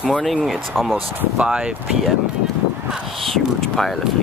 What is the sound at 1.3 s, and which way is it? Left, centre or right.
Speech, centre.